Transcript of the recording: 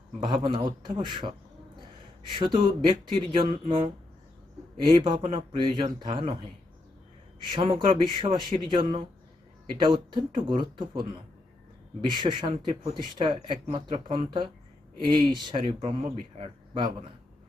ভাবনা অত্যাবশ্যক। শুধু ব্যক্তির জন্য এই ভাবনা প্রয়োজন তা নহে, সমগ্র বিশ্ববাসীর জন্য এটা অত্যন্ত গুরুত্বপূর্ণ। বিশ্বশান্তি প্রতিষ্ঠা একমাত্র পন্থা এই সারি ব্রহ্মবিহার ভাবনা।